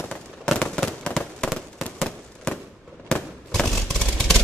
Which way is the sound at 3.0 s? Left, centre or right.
Centre.